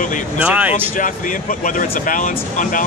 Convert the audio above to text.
Nice. Combi jack for the input, whether it's a balanced, unbalanced.